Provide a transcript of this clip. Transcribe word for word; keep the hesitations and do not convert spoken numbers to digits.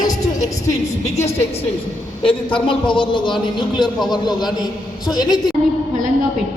Biggest extremes biggest extremes ఏది thermal పవర్లో కానీ న్యూక్లియర్ పవర్లో కానీ సో ఎనీథింగ్ ఫలంగా పెట్టి.